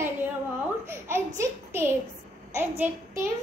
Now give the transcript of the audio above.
Tell you about adjectives. Adjectives.